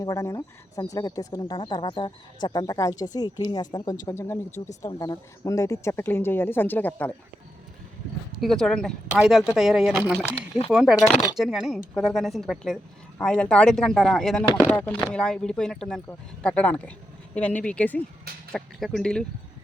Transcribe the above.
కూడా నేను సంచిలోకి ఎత్తేసుకుని ఉంటాను. తర్వాత చెత్త అంతా కాల్చేసి క్లీన్ చేస్తాను. కొంచెం కొంచెంగా మీకు చూపిస్తూ ఉంటాను. ముందైతే చెత్త క్లీన్ చేయాలి, సంచిలోకి ఎత్తాలి. ఇక చూడండి, ఆయుధాలతో తయారయ్యాను అనమాట. ఈ ఫోన్ పెడదామని తెచ్చాను కానీ కుదరదనేసి ఇంక పెట్టలేదు. ఆయుధాలు తాడు ఎందుకంటారా, ఏదన్నా మొక్క కొంచెం ఇలా విడిపోయినట్టుంది అనుకో కట్టడానికి. ఇవన్నీ పీకేసి చక్కగా కుండీలు.